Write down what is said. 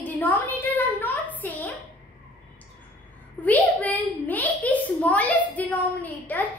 Denominators are not same, we will make the smallest denominator.